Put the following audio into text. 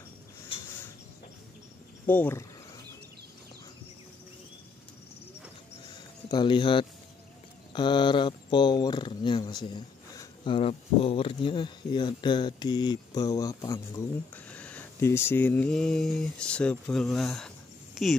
Power. Kita lihat arah powernya Mas ya. Arah powernya ya ada di bawah panggung. Di sini sebelah kiri.